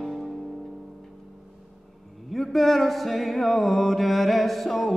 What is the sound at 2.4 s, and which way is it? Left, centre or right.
Music, centre.